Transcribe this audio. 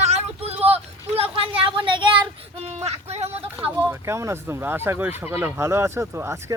আলু তুলবো, তুলে ওখানে যাবো নেগে আর মাকড়ের মতো খাবো। কেমন আছো তোমরা? আশা করি সকলে ভালো আছো। তো আজকে